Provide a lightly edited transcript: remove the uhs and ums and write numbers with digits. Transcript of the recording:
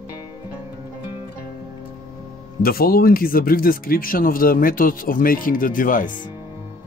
The following is a brief description of the method of making the device.